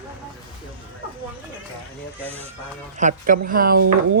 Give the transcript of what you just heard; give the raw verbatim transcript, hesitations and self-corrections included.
ผัดกะเพรา